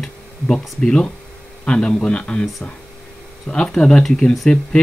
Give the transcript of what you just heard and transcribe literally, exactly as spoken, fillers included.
box below and I'm gonna answer. So after that, you can say pay.